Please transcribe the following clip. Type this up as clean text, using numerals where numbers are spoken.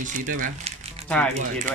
มีชีสด้วยไหม ใช่ มีชีสด้วย